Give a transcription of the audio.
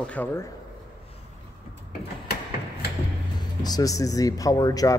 Cover. So this is the power drop.